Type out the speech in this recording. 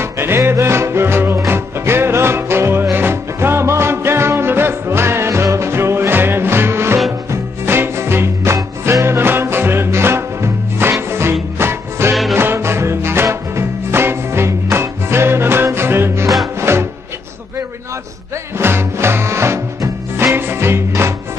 And hey there, girl, get up, boy, and come on down to this land of joy and do the CC Cinnamon Cinder, CC Cinnamon Cinder, CC Cinnamon Cinder. It's a very nice dance. CC.